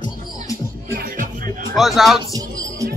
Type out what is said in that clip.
Balls out.